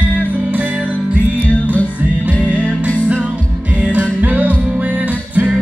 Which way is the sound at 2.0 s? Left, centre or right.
Right.